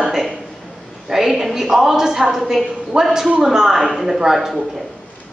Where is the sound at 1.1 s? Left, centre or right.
Centre.